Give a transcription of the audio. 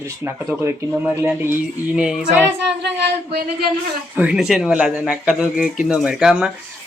నక్కతోక ఎక్కిందో మరి, లేదంటే ఈయన ఈ పోయిన సంవత్సరం కాదు, పోయిన జన్మల. పోయిన జన్మల అదే నక్కతోక ఎక్కిందో మరి కామ్మా.